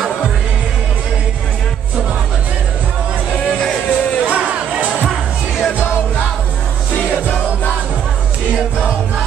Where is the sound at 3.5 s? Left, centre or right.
Centre.